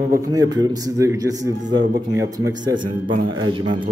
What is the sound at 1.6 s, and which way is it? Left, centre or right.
Speech, right.